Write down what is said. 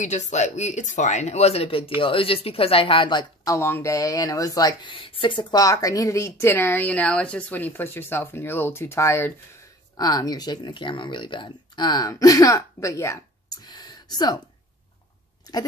It's fine. It wasn't a big deal. It was just because I had like a long day and it was like 6 o'clock. I needed to eat dinner, you know. It's just when you push yourself and you're a little too tired. You're shaking the camera really bad. But yeah. So I think.